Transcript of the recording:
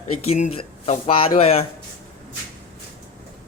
ไปกินตกปลาด้วยอะ